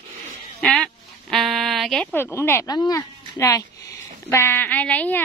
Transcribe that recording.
Đó, ghép rồi cũng đẹp lắm nha. Rồi, và ai lấy.